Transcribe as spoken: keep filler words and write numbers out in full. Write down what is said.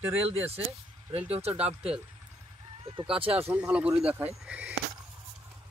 Rail দিয়েছে, রেলটি হচ্ছে ডাবটেল। একটু কাছে আসুন, ভালো করে দেখাই।